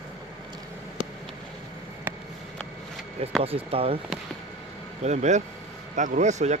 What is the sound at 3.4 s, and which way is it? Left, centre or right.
Speech, right.